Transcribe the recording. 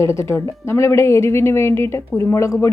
എടുത്തിട്ടുണ്ട്. നമ്മളിവിടെ എരിവിന് വേണ്ടിയിട്ട് കുരുമുളക് പൊടി.